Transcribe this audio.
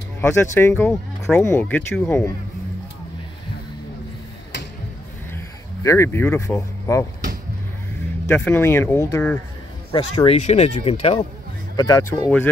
How's that saying go? Chrome will get you home. Very beautiful. Wow. Definitely an older restoration, as you can tell, but that's what was